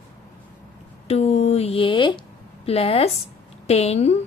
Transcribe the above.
2a plus 10.